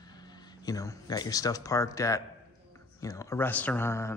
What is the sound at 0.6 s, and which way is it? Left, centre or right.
Speech, centre.